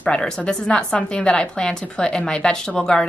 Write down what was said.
Spreader. So this is not something that I plan to put in my vegetable garden.